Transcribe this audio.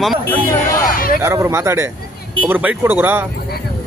ಯಾರೊಬ್ರು ಮಾತಾಡಿ, ಒಬ್ರು ಬೈಟ್ ಕೊಡು ಗುರ.